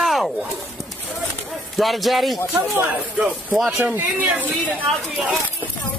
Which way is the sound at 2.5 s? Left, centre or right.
Right.